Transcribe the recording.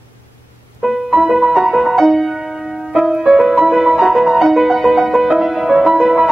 (no speech)